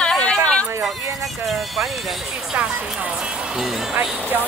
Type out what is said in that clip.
点半我们有约那个管理人去大厅哦，移交。